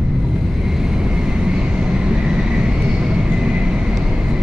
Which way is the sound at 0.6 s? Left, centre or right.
Centre.